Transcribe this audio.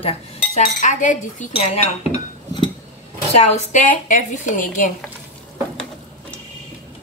So I've added the thickener now. So I'll stir everything again.